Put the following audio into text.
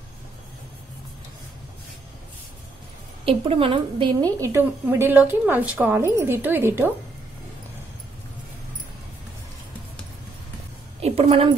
ఇప్పుడు మనం దీన్ని ఇటు మిడిల్లోకి మలుచుకోవాలి. ఇది ఇటు, ఇది ఇటు. ఇప్పుడు మనం